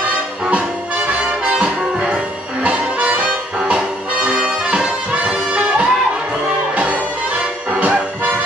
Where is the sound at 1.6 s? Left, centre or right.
Right.